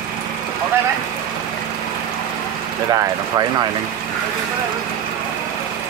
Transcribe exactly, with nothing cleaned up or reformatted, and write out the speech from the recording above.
เอาได้ไหม ไม่ได้ต้องถอยหน่อยนึง